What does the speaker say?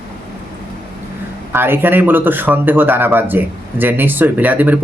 আর এখানেই মূলত সন্দেহ দানা বাজছে যে নিশ্চয়ই ভ্লাদিমির।